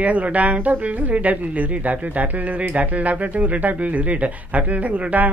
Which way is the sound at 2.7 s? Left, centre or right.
Right.